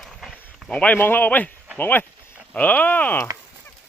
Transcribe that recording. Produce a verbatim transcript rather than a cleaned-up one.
มองไปมองเราออกไป มองไป เออ